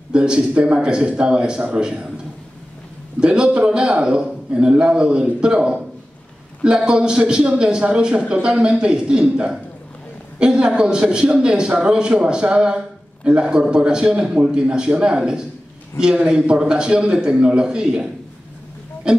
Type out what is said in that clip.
Del sistema que se estaba desarrollando. Del otro lado, en el lado del PRO, la concepción de desarrollo es totalmente distinta. Es la concepción de desarrollo basada en las corporaciones multinacionales y en la importación de tecnología.